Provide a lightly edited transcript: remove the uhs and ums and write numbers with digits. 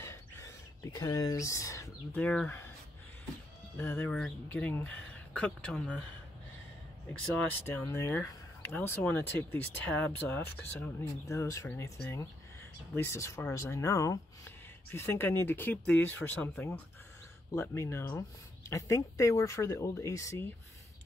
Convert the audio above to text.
because they were getting cooked on the exhaust down there. I also want to take these tabs off because I don't need those for anything, at least as far as I know. If you think I need to keep these for something, let me know. I think they were for the old AC.